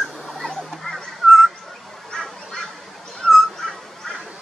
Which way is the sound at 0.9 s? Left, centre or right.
Left.